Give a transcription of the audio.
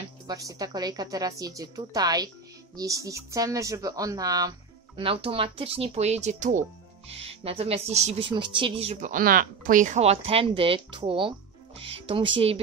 Zobaczcie, ta kolejka teraz jedzie tutaj. Jeśli chcemy, żeby ona automatycznie pojedzie tu. Natomiast jeśli byśmy chcieli, żeby ona pojechała tędy, tu, to musielibyśmy